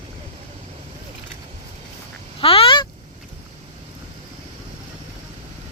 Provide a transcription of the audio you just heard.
Ha?